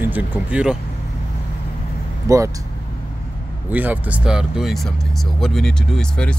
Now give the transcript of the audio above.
Engine computer, but we have to start doing something. So what we need to do is first.